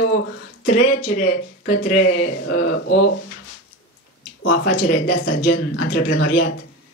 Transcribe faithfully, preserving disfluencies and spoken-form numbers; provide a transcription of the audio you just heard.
O trecere către uh, o, o afacere de asta, gen antreprenoriat.